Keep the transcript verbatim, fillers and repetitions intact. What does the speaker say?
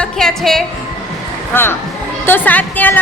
લખ્યા છે? હા, તો સાત ત્યાં.